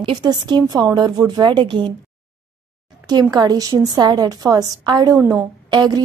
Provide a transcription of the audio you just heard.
If the Skims founder would wed again, Kim Kardashian said at first, "I don't know." Agree.